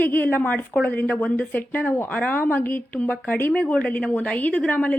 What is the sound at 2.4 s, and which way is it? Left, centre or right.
A woman's voice, left.